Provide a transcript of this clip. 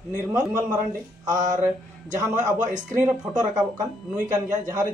ᱱᱤᱨᱢᱚᱞ ᱢᱟᱨᱟᱱᱰᱤ᱾ ᱟᱨ ᱡᱟᱦᱟᱸ ᱱᱚᱜᱼᱚᱭ ᱟᱵᱚᱣᱟᱜ ᱥᱠᱨᱤᱱ ᱨᱮ ᱯᱷᱳᱴᱳ ᱨᱟᱠᱟᱵᱚᱜ ᱠᱟᱱ, ᱱᱩᱭ ᱠᱟᱱ ᱜᱮᱭᱟᱭ, ᱡᱟᱦᱟᱸ ᱨᱮ।